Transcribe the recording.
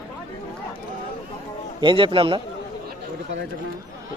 ఏం చెప్పినాంనా?